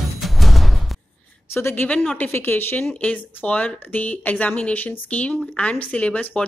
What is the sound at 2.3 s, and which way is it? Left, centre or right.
Speech, left.